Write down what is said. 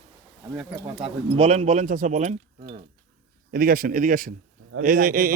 আমি একটা কথা কই। বলেন বলেন চাচা বলেন। এদিকে আসেন, এদিকে আসেন। এই যে।